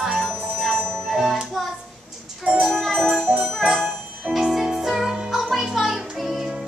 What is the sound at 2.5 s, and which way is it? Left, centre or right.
Music, centre.